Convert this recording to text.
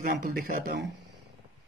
Example दिखाता हूँ।